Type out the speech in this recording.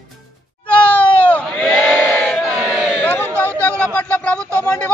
ప్రభుత్వ ఉద్యోగుల పట్ల ప్రభుత్వం.